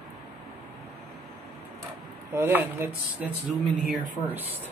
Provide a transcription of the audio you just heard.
So then let's zoom in here first.